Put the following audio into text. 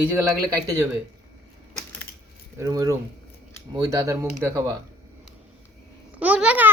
এই জায়গা লাগলে কাটতে যাবে। এরম এরম ওই দাদার মুখ দেখাবা। মুখ দেখা।